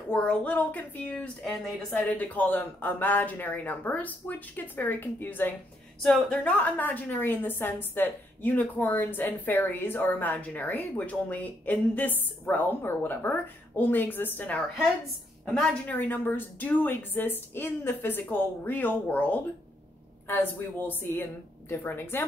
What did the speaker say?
Were a little confused and they decided to call them imaginary numbers, which gets very confusing. So they're not imaginary in the sense that unicorns and fairies are imaginary, which only in this realm or whatever, only exist in our heads. Imaginary numbers do exist in the physical real world, as we will see in different examples.